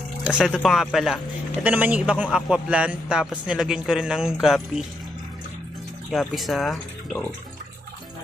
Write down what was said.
Tapos ito pa nga pala. Ito naman yung iba kong aqua plant. Tapos nilagyan ko rin ng gapi. Gapi sa loob.